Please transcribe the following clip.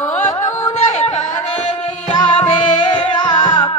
तूने कर दिया बेड़ा।